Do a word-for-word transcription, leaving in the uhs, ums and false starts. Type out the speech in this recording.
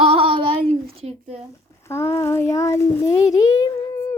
Aa, ben çıktım. Hayallerim.